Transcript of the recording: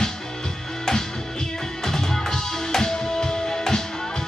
Here in the afterglow.